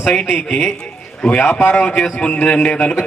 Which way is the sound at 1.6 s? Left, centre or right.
Left.